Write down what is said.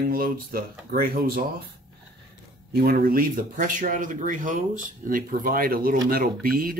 Loads the gray hose off. You want to relieve the pressure out of the gray hose, and they provide a little metal bead.